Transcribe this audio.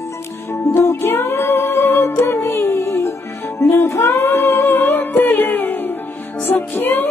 दोग्या तुनी नभातले सख्या.